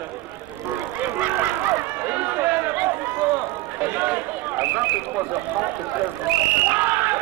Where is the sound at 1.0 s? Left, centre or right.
Right.